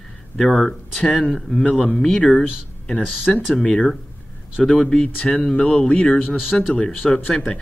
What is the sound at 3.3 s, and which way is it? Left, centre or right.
Speech, centre.